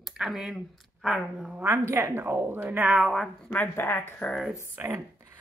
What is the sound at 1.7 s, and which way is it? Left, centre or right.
Speech, right.